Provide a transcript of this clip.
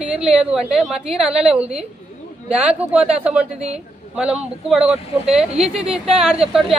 తీరు లేదు అంటే మా తీరు అలానే ఉంది. బ్యాంకు పోతే అసమంటిది, మనం బుక్ పడగొట్టుకుంటే ఈసీ తీస్తే ఆడు చెప్తాడు.